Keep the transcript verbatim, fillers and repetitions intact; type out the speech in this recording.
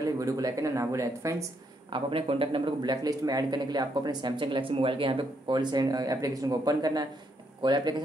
Video को like करना ना भूलें। तो फ्रेंड्स, आप अपने कॉन्टैक्ट नंबर को ब्लैक लिस्ट में ऐड करने के लिए आपको अपने Samsung Galaxy mobile के यहाँ पे कॉल एप्लीकेशन को ओपन करना है। Call application.